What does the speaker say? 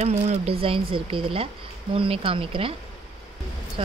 மூணு டிசைன்ஸ் இருக்குது இதில், மூணுமே காமிக்கிறேன். ஸோ.